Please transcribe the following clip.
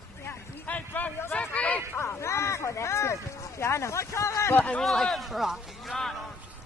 Yeah, I know. But I mean, like, for us.